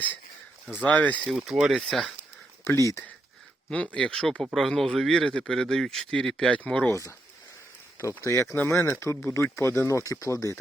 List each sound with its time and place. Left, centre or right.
0.7 s speech: left
1.3 s speech: centre
2.6 s speech: left
3.7 s speech: centre
6.9 s speech: left
8.2 s speech: left